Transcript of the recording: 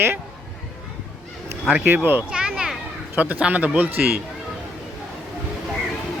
আর কি হইব? চানা। সত্যি চানা তো বলছি।